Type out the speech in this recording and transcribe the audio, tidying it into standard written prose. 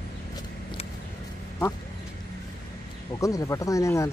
ആ ഒക്കുന്നില്ല, പെട്ടെന്ന് അതിനെ.